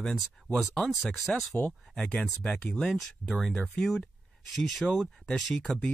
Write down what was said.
Evans was unsuccessful against Becky Lynch during their feud, she showed that she could be